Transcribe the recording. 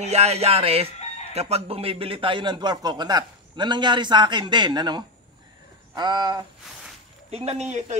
Nangyayari kapag bumibili tayo ng dwarf coconut na nangyari sa akin din, ano? Tingnan niyo ito.